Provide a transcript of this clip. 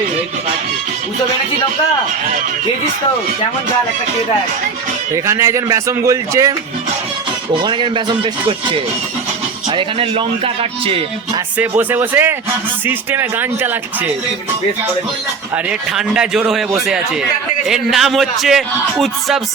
উৎসব এনেছি লঙ্কা খেয়েছিস তো? কেমন ঝাল একটা খেয়ে দেখ। এখানে একজন বেসম গলছে, ওখানে একজন বেসম পেস্ট করছে, আর এখানে লঙ্কা কাটছে, আর সে বসে বসে সিস্টেমে গান চালাচ্ছে। আর এ ঠান্ডা জোর হয়ে বসে আছে। এর নাম হচ্ছে উৎসব।